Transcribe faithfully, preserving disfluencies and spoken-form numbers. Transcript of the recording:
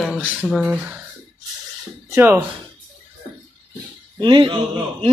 Ćao. Ni,